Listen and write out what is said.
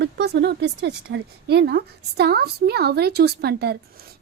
Big pass வந்து ஒரு twist வச்சுட்டாரு. ஏன்னா ஸ்டாஃப்ஸுமே அவரே சூஸ் பண்ணிட்டார்.